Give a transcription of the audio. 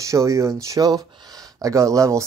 Show you and show. I got level